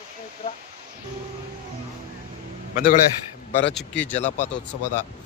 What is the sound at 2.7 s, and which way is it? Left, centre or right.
Speech, left.